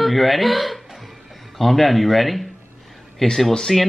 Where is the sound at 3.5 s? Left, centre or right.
Centre.